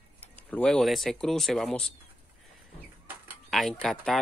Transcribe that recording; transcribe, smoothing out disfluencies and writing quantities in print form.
Luego de ese cruce vamos a encatar.